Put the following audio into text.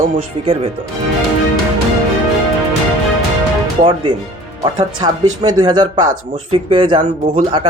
মুশফিকের ভেতর। পরদিন অর্থাৎ 26 মে 2005 মুশফিক পেয়ে যান বহুল।